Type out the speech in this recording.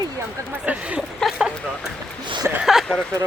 Ем, как массажист. Ну да. Хорошо.